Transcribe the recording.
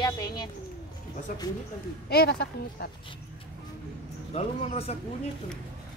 Ya pengen. Rasa kunyit nanti. Rasa kunyit. Lalu mau rasa kunyit.